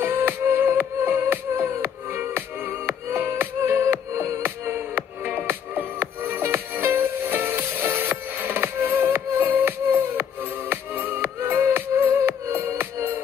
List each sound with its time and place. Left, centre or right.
0.0 s music: right